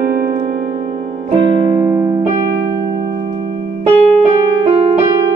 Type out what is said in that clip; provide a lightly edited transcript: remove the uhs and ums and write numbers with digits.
(no speech)